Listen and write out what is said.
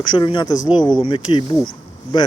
Якщо рівняти з Ловолом, який був без